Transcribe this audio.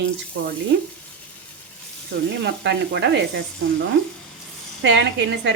వేయించుకోవాలి. చూడండి, మొత్తాన్ని కూడా వేసేసుకుందాం. ప్యాన్కి ఎన్ని.